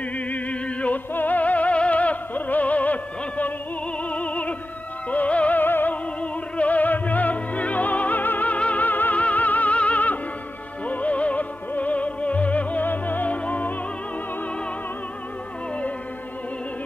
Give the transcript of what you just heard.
Ήλιος άστρο κι αν φανούν στα ουράνια ψηλά, στο στερέωμα.